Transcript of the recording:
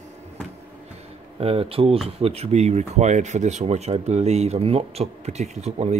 Tools which will be required for this one, which I believe I'm not particularly took one of